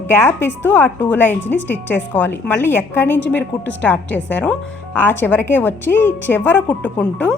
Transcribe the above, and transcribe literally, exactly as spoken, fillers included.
Gap ఇస్తూ ఆ two లైన్స్ని stitch చేసుకోవాలి. మళ్ళీ ఎక్కడి నుంచి మీరు కుట్టు స్టార్ట్ చేశారో ఆ చివరికే వచ్చి చివర కుట్టుకుంటూ.